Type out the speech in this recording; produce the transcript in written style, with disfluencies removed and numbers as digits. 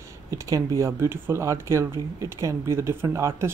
It can be a beautiful art gallery, it can be the different artists.